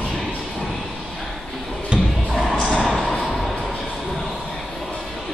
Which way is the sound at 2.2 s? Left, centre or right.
Centre.